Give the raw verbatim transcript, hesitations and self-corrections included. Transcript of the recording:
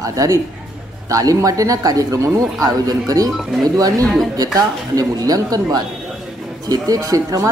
આધારિત તાલીમ માટેના કાર્યક્રમોનું આયોજન કરી ઉમેદવારની યોગ્યતા અને મૂલ્યાંકન બાદ જે તે ક્ષેત્રમાં.